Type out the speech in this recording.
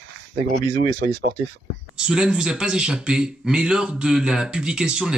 Des gros bisous et soyez sportifs. Cela ne vous a pas échappé, mais lors de la publication de la